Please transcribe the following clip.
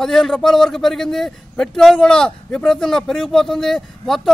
15 రూపాయల వరకు పెరిగింది. పెట్రోల్ కూడా విపరీతంగా పెరిగిపోతుంది. మొత్తం.